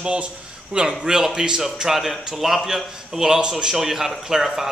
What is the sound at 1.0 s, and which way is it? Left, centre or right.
A man's voice, centre.